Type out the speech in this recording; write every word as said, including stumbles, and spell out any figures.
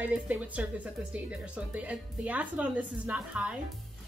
This, they would serve this at the state dinner. So the, the acid on this is not high.